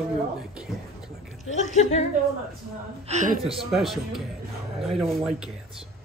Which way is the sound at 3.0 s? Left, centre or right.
Right.